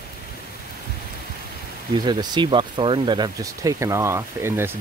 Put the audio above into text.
These are the seabuckthorn that have just taken off in this